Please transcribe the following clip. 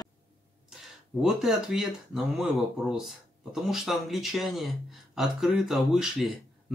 Вот и ответ на мой вопрос. Потому что англичане открыто вышли.